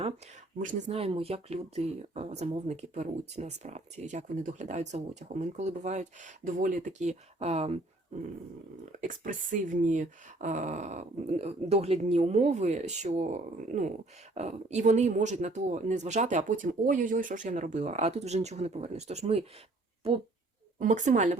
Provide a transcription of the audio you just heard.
Ми ж не знаємо, як люди, замовники перуть насправді, як вони доглядають за одягом. Інколи бувають доволі такі експресивні доглядні умови, що, ну, і вони можуть на то не зважати, а потім: "Ой-ой-ой, що ж я наробила", а тут вже нічого не повернеш. Тож ми максимально.